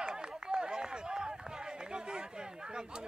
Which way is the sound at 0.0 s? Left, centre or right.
Right.